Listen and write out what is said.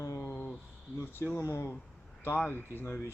Ну, в цілому, та, якісь нові.